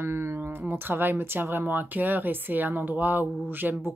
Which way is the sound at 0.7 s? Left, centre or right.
Right.